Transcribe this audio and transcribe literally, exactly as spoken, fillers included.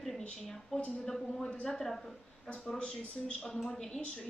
Приміщення. Потім за допомогою дозатора розпорошують суміш одного дня іншого.